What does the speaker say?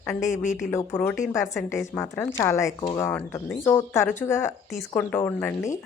And వీటిలో protein percentage మాత్రం చాలా ఎక్కువగా ఉంటుంది. సో తరచుగా తీసుకుంటూ ఉండండి.